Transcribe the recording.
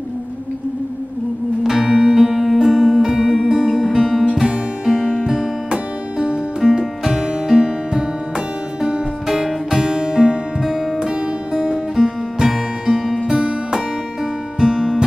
(no speech)